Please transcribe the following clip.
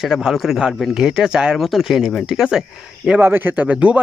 সেটা ভালো করে ঘাঁটবেন, ঘেঁটে চায়ের মতন খেয়ে নেবেন, ঠিক আছে? এভাবে খেতে হবে দুবার।